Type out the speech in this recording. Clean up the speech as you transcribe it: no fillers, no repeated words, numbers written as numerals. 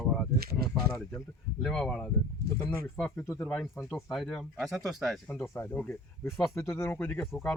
વાળા છે અને સારા રિઝલ્ટ લેવાવાળા છે. તો તમને વિશ્વાસ 77 વાઈન સંતોષ થાય છે આમ? હા, સંતોષ થાય છે. સંતોષ થાય છે, ઓકે. વિશ્વાસ 77માં કોઈ જગ્યાએ સુકારો?